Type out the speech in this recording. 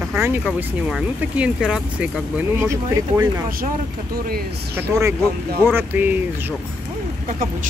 Охранников и снимаем. Ну, такие интеракции, как бы, ну, может, Видимо, это был прикольно. Пожар, который сжег Который там, да. город и сжег. Ну, как обычно.